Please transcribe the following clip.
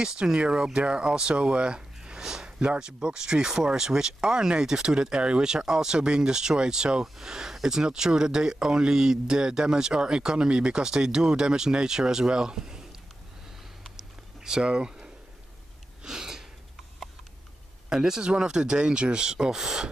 Eastern Europe there are also large box tree forests which are native to that area, which are also being destroyed. So it's not true that they only damage our economy, because they do damage nature as well. So, and this is one of the dangers of